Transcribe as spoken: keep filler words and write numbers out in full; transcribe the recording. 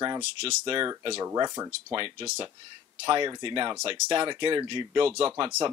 Ground's just there as a reference point, just to tie everything down. It's like static energy builds up on something.